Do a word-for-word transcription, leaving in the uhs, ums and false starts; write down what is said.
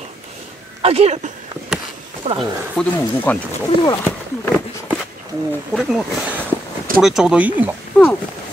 開ける。ほら。これでもう動かんちゅうこと？これでほら。お、これの、これちょうどいい今。うん。